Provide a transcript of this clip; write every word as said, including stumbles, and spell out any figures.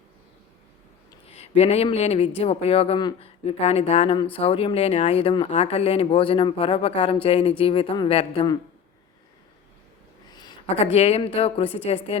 వినయం లేని విద్య ఉపయోగం కాని దానం, శౌర్యం లేని ఆయుధం, ఆకలి లేని భోజనం, పరోపకారం చేయని జీవితం వ్యర్థం. ఒక ధ్యేయంతో కృషి చేస్తే.